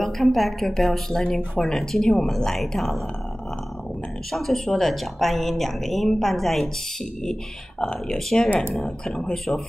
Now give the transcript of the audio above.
Welcome back to Bell's Learning Corner。今天我们来到了我们上次说的搅拌音，两个音拌在一起。有些人呢可能会说。